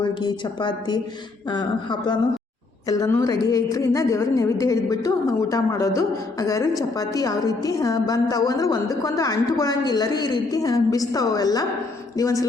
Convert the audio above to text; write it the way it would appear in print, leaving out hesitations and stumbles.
ಹೋಳ್ಗೆ, ಚಪಾತಿ, ಹಪ್ಪಳನೂ ಎಲ್ಲನೂ ರೆಡಿ ಐತ್ರಿ. ಇನ್ನು ದೇವ್ರ ನೈವೇದ್ಯ ಹಿಡಿದ್ಬಿಟ್ಟು ಊಟ ಮಾಡೋದು. ಹಾಗಾದ್ರೆ ಚಪಾತಿ ಯಾವ ರೀತಿ ಬಂತಾವು ಅಂದ್ರೆ ಒಂದಕ್ಕೊಂದು ಅಂಟ್ಕೊಳಂಗಿಲ್ಲ ರೀ, ಈ ರೀತಿ ಬಿಸ್ತಾವು ಎಲ್ಲ. ನೀವು ಒಂದ್ಸಲ.